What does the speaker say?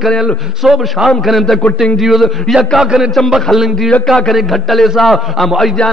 کنے صبح شام کنے انتئے کٹنگ ٹی اس، یکا کنے چمبہ خلنگ ٹی، یکا کنے گھٹ ہلیسہ۔ ہمو اژدہا۔